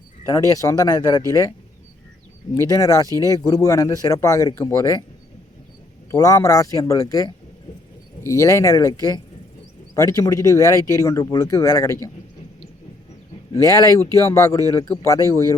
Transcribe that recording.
தன்னுடைய சொந்த நட்சத்திரத்திலே மிதுன ராசியிலே குரு பகவான் வந்து சிறப்பாக இருக்கும்போது துலாம் ராசி என்பவர்களுக்கு, இளைஞர்களுக்கு, படித்து முடிச்சுட்டு வேலை தேடி கொண்டிருப்பவர்களுக்கு வேலை கிடைக்கும். வேலை உத்தியோகம் பார்க்கக்கூடியவர்களுக்கு பதவி உயர்வு.